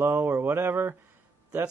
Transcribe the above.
Or whatever. That's